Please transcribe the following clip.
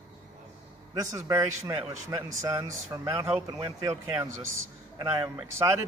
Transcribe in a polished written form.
This is Barry Schmidt with Schmidt & Sons from Mount Hope in Winfield, Kansas, and I am excited.